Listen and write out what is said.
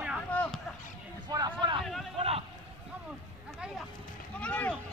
Fuera, fuera, fuera.